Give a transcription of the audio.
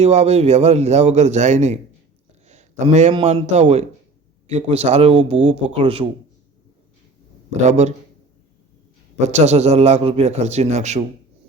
આવે વ્યવહાર લીધા વગર જાય નહીં. તમે એમ માનતા હોય કે કોઈ સારો એવો ભૂવો પકડશું, બરાબર, 50,000 લાખ રૂપિયા ખર્ચી નાખશું.